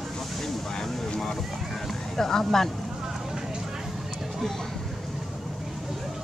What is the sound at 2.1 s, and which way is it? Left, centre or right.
Speech, centre.